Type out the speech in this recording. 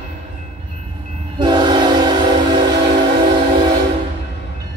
(no speech)